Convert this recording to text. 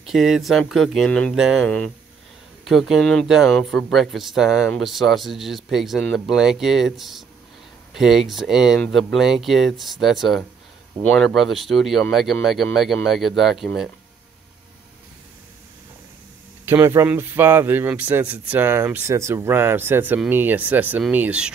Kids, I'm cooking them down. Cooking them down for breakfast time with sausages, pigs in the blankets. Pigs in the blankets. That's a Warner Brothers Studio mega, mega, mega, mega document. Coming from the father, I'm sense of time, sense of rhyme, sense of me, a sesame is.